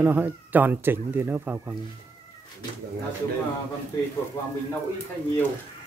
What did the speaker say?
Nó tròn chỉnh thì nó vào khoảng, nói chung là còn tùy thuộc vào mình nấu ít hay nhiều.